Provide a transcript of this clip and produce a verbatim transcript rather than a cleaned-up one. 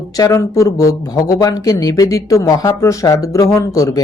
উচ্চারণপূর্বক ভগবানকে নিবেদিত মহাপ্রসাদ গ্রহণ করবেন।